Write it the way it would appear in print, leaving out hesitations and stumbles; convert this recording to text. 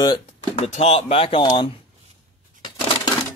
Put the top back on.